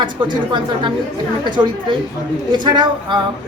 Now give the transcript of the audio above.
কাজ করছি রূপান্তরকামী এখানে একটা চরিত্রে। এছাড়াও।